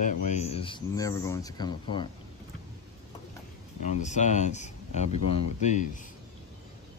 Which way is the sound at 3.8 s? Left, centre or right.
Left.